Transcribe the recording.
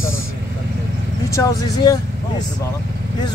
Beach house is here. This